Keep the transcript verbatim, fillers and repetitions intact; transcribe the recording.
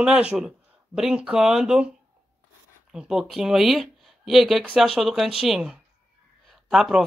Né, Júlio? Brincando um pouquinho aí. E aí, o que que você achou do cantinho? Tá aprovado?